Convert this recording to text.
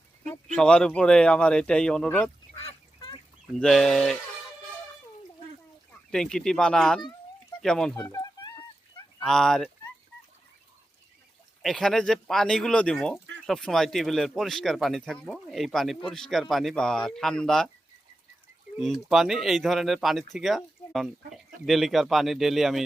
সবার উপরে আমার এটাই অনুরোধ যে ট্যাঙ্কিটি বানান কেমন হলো। আর এখানে যে পানিগুলো দিব, সবসময় টেবিলের পরিষ্কার পানি থাকবো। এই পানি পরিষ্কার পানি বা ঠান্ডা পানি, এই ধরনের পানির থেকে, কারণ ডেলিকার পানি ডেলি আমি।